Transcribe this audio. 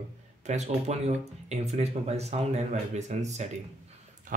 Friends, open your Infinix mobile sound and vibration setting.